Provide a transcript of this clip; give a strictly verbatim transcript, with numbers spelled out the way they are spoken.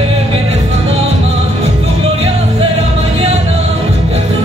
Viene esa dama, su gloria será mañana.